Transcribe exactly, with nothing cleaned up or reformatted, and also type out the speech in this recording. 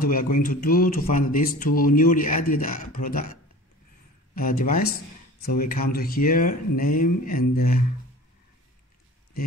We are going to do to find these two newly added product uh, device. So we come to here, name and uh,